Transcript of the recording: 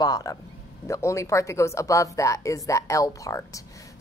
Bottom. The only part that goes above that is that L part.